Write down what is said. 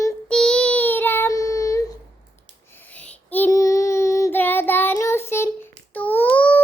തീരം. ഇന്ദ്രധനുസിൻ.